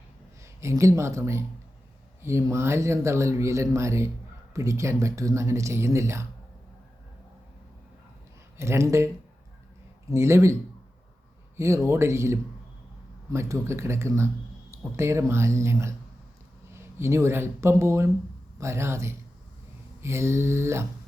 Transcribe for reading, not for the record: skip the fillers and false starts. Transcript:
എങ്കിൽ മാത്രമേ ഈ മാലിന്യം തള്ളൽ വീരന്മാരെ പിടിക്കാൻ പറ്റൂ. അങ്ങനെ ചെയ്യുന്നില്ല. രണ്ട്, നിലവിൽ ഈ റോഡരികിലും മറ്റുമൊക്കെ കിടക്കുന്ന ഒട്ടേറെ മാലിന്യങ്ങൾ ഇനി ഒരല്പം പോലും വരാതെ എല്ലാം.